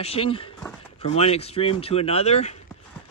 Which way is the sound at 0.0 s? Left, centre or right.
Centre.